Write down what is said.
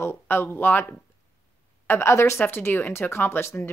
a lot of other stuff to do and to accomplish than to